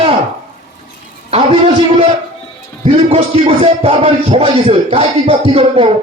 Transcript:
আদিবাসীগুলো দিলীপ ঘোষ কি করছে, তার বাড়ি সবাই গেছে, কাই কি বা কি করে।